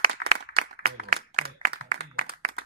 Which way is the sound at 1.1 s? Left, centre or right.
Right.